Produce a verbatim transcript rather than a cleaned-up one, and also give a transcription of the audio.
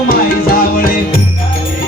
माई सावळे.